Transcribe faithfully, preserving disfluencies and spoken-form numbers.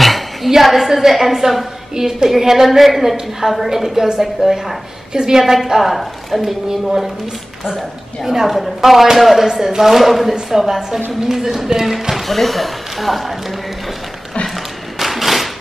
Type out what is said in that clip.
Yeah, this is it. And so you just put your hand under it and it can hover and it goes like really high. Because we had like uh, a minion one of these. So Yeah. You can open it. Oh, I know what this is. I want to open it so fast so I can use it today. What is it? Uh, underwear.